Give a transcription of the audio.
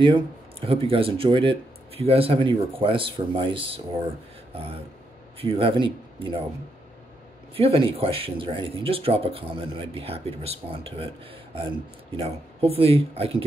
Video. I hope you guys enjoyed it. If you guys have any requests for mice, or if you have any, you know, if you have any questions or anything, just drop a comment and I'd be happy to respond to it. And, you know, hopefully I can get